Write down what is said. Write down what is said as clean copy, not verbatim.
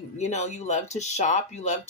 You know, you love to shop. You love